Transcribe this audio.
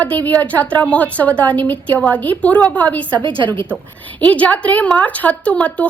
ದೇವಿಯ ಜಾತ್ರಾ ಮಹೋತ್ಸವದ ನಿಮಿತ್ತವಾಗಿ ಪೂರ್ವಭಾವಿ ಸಭೆ ಜರುಗಿತು. ಈ ಜಾತ್ರೆ ಮಾರ್ಚ್ 10 ಮತ್ತು